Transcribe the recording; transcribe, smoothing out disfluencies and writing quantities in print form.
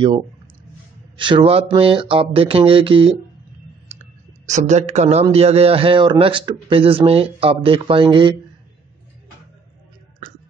शुरुआत में आप देखेंगे कि सब्जेक्ट का नाम दिया गया है और नेक्स्ट पेजेस में आप देख पाएंगे।